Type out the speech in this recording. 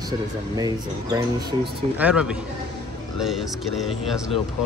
Shit is amazing. Brand new shoes too. All right, baby. Let's get it. He has a little polo.